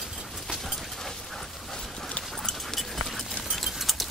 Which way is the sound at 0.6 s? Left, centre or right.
Centre.